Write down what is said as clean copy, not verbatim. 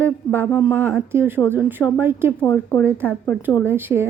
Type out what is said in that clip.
বাবা মা, আত্মীয় স্বজন সবাইকে পর করে তারপর চলে সে।